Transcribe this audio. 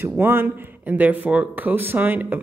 to 1, and therefore cosine of